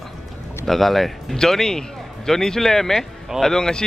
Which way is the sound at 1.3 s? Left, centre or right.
Centre.